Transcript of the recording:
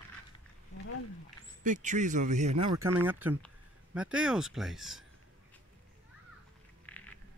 Big trees over here. Now we're coming up to Mateo's place.